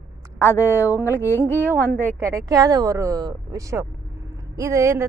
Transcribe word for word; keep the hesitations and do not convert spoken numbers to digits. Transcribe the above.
அது உங்களுக்கு எங்கேயும் வந்து கிடைக்காத ஒரு விஷயம் இது. இந்த.